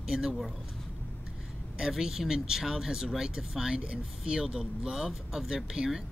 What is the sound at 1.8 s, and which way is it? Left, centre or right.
Speech, centre.